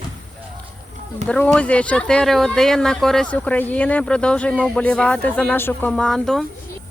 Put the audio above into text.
Друзі, 4-1 на користь України. Продовжуємо вболівати за нашу команду.